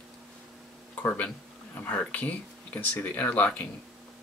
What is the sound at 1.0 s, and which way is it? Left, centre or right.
Speech, left.